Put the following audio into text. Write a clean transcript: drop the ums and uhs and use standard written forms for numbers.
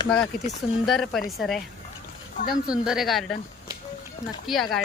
बघा किती सुंदर परिसर आहे, एकदम सुंदर आहे गार्डन. नक्की या गार्डन.